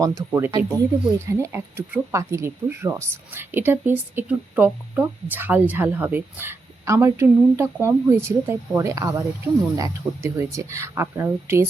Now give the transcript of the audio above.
বন্ধ করে দেবো। দিয়ে দেবো এখানে এক টুকরো পাতিলেবুর রস। এটা বেশ একটু টক টক ঝাল ঝাল হবে। আমার একটু নুনটা কম হয়েছিল, তাই পরে আবার একটু নুন অ্যাড করতে হয়েছে। আপনারাও টেস্ট।